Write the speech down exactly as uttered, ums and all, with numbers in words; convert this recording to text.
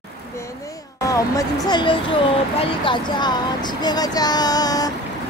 네네야, 엄마 좀 살려줘. 빨리 가자. 집에 가자.